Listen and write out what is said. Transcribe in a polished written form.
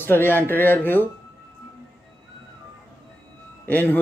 Posterior anterior view in.